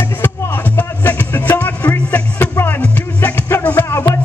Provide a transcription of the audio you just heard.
Seconds to walk, 5 seconds to talk, 3 seconds to run, 2 seconds to turn around, 1.